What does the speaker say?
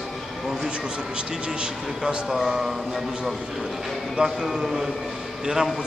Convinși că o să câștige și cred că asta ne-a dus la victorie. Dacă eram puțin